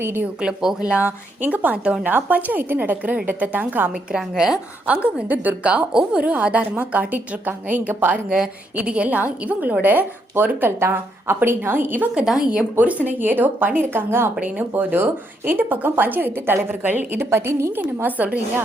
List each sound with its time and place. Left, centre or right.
0.0 s a woman's voice: right
0.4 s a woman's voice: centre; by 3.9 s right
4.1 s a woman's voice: centre; by 12.2 s right
12.2 s a woman's voice: centre; by 14.3 s right
14.3 s a woman's voice: centre